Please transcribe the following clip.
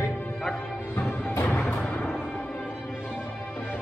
Tak.